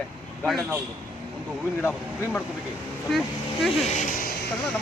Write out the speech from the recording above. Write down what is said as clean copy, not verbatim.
Garden ಹೌದು, ಒಂದು ಹೂವಿನ ಗಿಡ ಕ್ಲೀನ್ ಮಾಡ್ಕೋಬೇಕು.